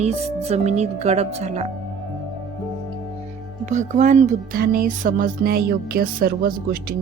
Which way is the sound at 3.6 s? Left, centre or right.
Centre.